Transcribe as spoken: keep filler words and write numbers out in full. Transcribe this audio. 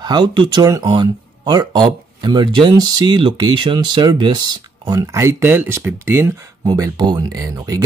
How to turn on or off emergency location service on itel S fifteen mobile phone. And okay.